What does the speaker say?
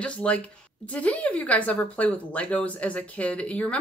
Just like, did any of you guys ever play with Legos as a kid? You remember?